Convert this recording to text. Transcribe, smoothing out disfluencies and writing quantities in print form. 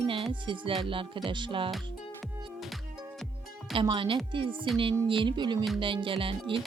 Yine sizlerle arkadaşlar. Emanet dizisinin yeni bölümünden gelen ilk